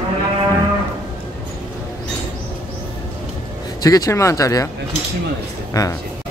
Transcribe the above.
저게 7만원짜리야? 네, 7만 원이었어요. 예.